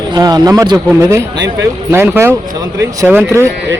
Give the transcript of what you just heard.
Number చెప్పు మీది. 95 95 73 73.